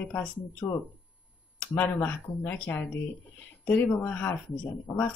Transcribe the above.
پس تو منو محکوم نکردی، داری با من حرف می‌زنی. اون وقت.